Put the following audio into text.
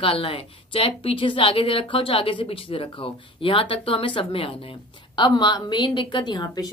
निकालना है, चाहे पीछे से आगे दे रखा हो चाहे आगे से पीछे दे रखा हो, यहां तक तो हमें सब में आना है। अब मेन दिक्कत यहाँ पे।